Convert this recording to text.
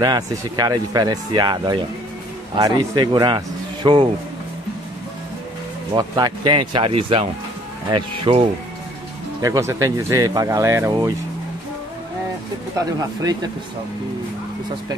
Esse cara é diferenciado aí, ó. Ari Segurança, show. Botar quente, Arizão. É show. O que é que você tem a dizer pra galera hoje? É, sempre botar Deus na frente, né, pessoal? Que o pessoal se pega.